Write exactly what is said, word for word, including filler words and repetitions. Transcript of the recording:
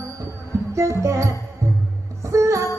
จะแกะ เสื้อ